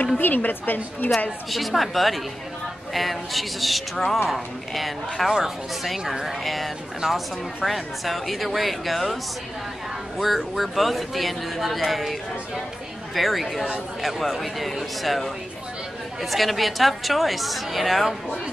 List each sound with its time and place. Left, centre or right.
0.2 s a woman's voice: left
1.5 s speech: centre
7.0 s speech: centre
7.6 s speech: centre